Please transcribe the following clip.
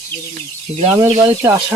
গ্রামের বাড়িতে আসা।